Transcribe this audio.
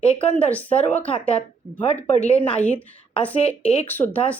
एकंदर सर्व खात्यात भट पडले नाहीत असे एकसुद्धा.